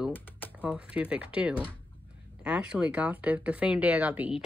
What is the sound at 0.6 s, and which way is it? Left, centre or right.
Speech, centre.